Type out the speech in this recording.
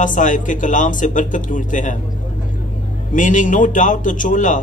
Sahib के कलाम से बरकत ढूंढते हैं। Meaning, no doubt the Chola